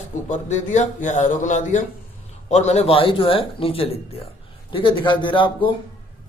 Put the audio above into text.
ऊपर दे दिया या एरो बना दिया और मैंने y जो है नीचे लिख दिया, ठीक है, दिखाई दे रहा है आपको।